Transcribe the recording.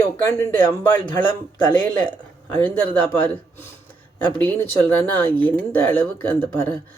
உட்காந்துட்டு அம்பாள் தளம் தலையில் அழுந்தறதா பாரு அப்படின்னு சொல்கிறான்னா எந்த அளவுக்கு அந்த.